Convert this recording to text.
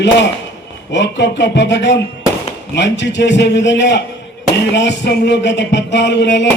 ఇలా ఒక్కొక్క పథకం మంచి చేసే విధంగా ఈ రాష్ట్రంలో గత 14 నెలల.